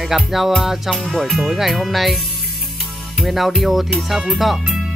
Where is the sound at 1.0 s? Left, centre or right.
Centre.